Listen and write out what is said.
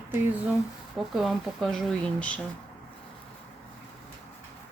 Тизу, поки вам покажу інше.